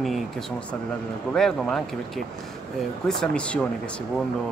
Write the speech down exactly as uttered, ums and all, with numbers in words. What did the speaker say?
Che sono state date dal governo, ma anche perché eh, questa missione, che secondo